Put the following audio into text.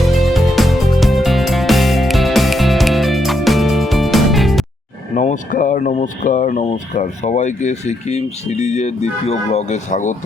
নমস্কার নমস্কার নমস্কার সবাইকে সিকিম সিরিজের দ্বিতীয় ব্লগে স্বাগত।